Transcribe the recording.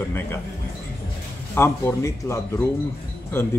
Negativ. Am pornit la drum în